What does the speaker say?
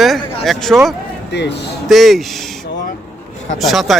123 27।